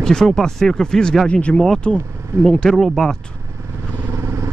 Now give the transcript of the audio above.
Aqui foi um passeio que eu fiz, viagem de moto, Monteiro Lobato.